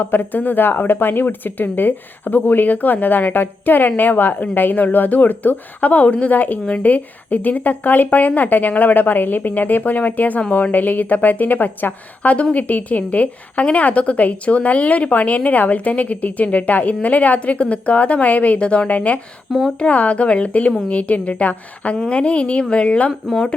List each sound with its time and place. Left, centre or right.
0.0 s a woman's voice: left